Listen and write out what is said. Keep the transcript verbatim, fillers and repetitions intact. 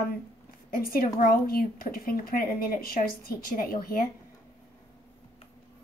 Um, instead of roll, you put your fingerprint and then it shows the teacher that you're here.